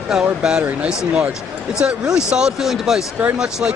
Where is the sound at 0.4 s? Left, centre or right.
Centre.